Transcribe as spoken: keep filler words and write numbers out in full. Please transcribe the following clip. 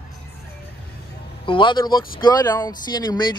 The leather looks good. I don't see any major